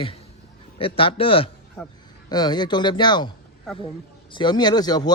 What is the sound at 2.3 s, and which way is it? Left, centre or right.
Speech, centre.